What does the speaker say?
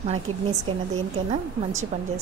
మన కిడ్నీస్కైనా దేనికైనా మంచి పనిచేస్తుంది.